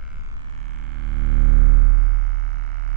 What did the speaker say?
(no speech)